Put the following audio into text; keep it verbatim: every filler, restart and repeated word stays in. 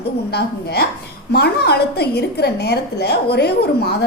உண்டாகுங்க. மன அழுத்தம் இருக்கிற நேரத்தில் ஒரே ஒரு மாதம்.